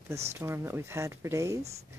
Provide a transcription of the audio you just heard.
The storm that we've had for days.